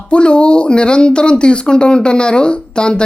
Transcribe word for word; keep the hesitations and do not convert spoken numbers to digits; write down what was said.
అప్పులు నిరంతరం తీసుకుంటూ ఉంటున్నారు. దాని.